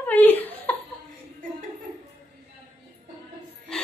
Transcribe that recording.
भैया।